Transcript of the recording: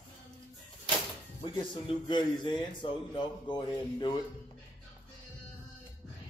We get some new goodies in, so, you know, go ahead and do it.